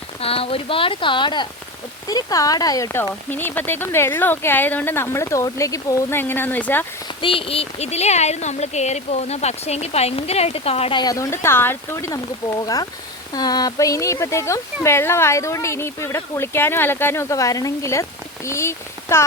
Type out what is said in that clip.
ഒരുപാട് കാട്, ഒത്തിരി കാടായി കേട്ടോ. ഇനിയിപ്പോഴത്തേക്കും വെള്ളമൊക്കെ ആയതുകൊണ്ട് നമ്മൾ തോട്ടിലേക്ക് പോകുന്നത് എങ്ങനെയാണെന്ന് വെച്ചാൽ ഇതിലേ ആയിരുന്നു നമ്മൾ കയറി പോകുന്നത്. പക്ഷേ എങ്കിൽ ഭയങ്കരമായിട്ട് കാടായി, അതുകൊണ്ട് താഴത്തോടി നമുക്ക് പോകാം. അപ്പോൾ ഇനിയിപ്പോഴത്തേക്കും വെള്ളമായതുകൊണ്ട് ഇനിയിപ്പോൾ ഇവിടെ കുളിക്കാനും അലക്കാനും ഒക്കെ വരണമെങ്കിൽ ഈ